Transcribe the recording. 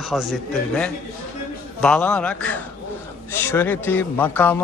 Hazretlerine bağlanarak şöhreti, makamı.